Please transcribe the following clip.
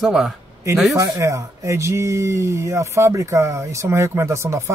Solar. Ele não é isso? É de a fábrica, isso é uma recomendação da fábrica.